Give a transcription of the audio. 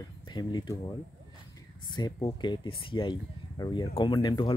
ফেমিলিটো হ'ল চেপোকেটেচিয়াই আৰু ইয়াৰ কমন নেমটো হ'ল।